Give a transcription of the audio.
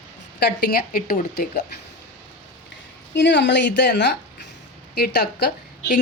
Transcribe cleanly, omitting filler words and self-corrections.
Cutting ഇട്ട് കൊടുത്തേക്കുക. ഇനി നമ്മൾ ഇതെന്ന് ഈ ടക്ക്.